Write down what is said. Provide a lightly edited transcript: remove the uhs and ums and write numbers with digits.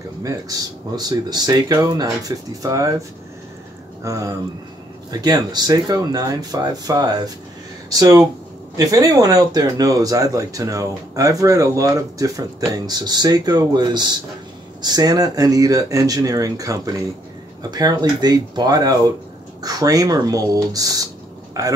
A mix, mostly the Seiko 955. Again, the Seiko 955. So if anyone out there knows, I'd like to know. I've read a lot of different things. So Seiko was Santa Anita Engineering Company. Apparently they bought out Kramer molds. I